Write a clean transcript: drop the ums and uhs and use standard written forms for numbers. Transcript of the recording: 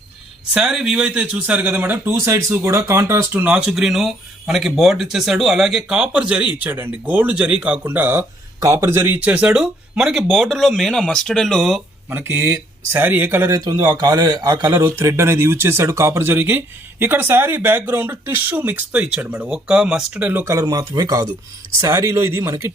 Sari view అయితే చూసారు కదా madam. Two sides కూడా కాంట్రాస్ట్ నాచు గ్రీన్ మనకి బార్డర్ ఇచ్చేసాడు. అలాగే కాపర్ జరీ ఇచ్చాడండి. గోల్డ్ జరీ కాకుండా కాపర్ జరీ ఇచ్చేసాడు. మనకి బార్డర్ లో మేనా మస్టర్డ్ ఎల్లో, మనకి శారీ ఏ కలర్ అయితే ఉందో ఆ కలర్ థ్రెడ్ అనేది యూజ్ చేశాడు కాపర్ జరీకి. ఇక్కడ శారీ background tissue mix తో ఇచ్చాడు మేడం. ఒక్క mustard yellow colour మాత్రమే కాదు, శారీలో ఇది మనకి.